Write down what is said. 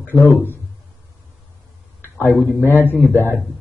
Close. I would imagine that.